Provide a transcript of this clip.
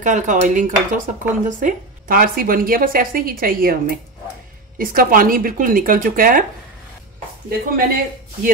हल्का हल्का ऑयलिंग कर दो सबको अंदर से। तार सी बन गया, बस ऐसे ही चाहिए हमें। इसका पानी बिल्कुल निकल चुका है। देखो मैंने ये।